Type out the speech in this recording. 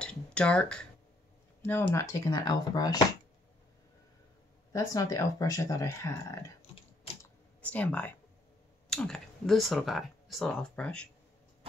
Dark. No, I'm not taking that e.l.f. brush. That's not the e.l.f. brush I thought I had. Stand by. Okay, this little guy, this little e.l.f. brush.